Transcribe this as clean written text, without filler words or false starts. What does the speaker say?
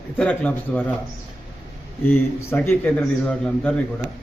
ఇతర క్లబ్స్ ద్వారా ఈ సఖీ కేంద్ర నిర్వాహకులందరినీ కూడా.